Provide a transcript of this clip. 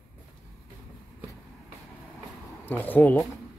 Мына колу.